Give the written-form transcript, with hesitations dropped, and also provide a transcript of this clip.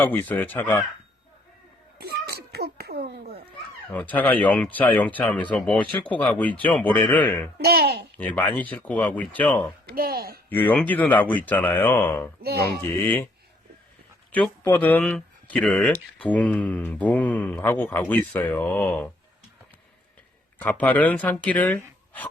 가고 있어요, 차가? 푸푸한 거요. 차가 영차, 영차 하면서 뭐 싣고 가고 있죠? 모래를. 네. 예, 많이 싣고 가고 있죠? 네. 이거 연기도 나고 있잖아요. 네. 연기. 쭉 뻗은 길을 붕붕 하고 가고 있어요. 가파른 산길을.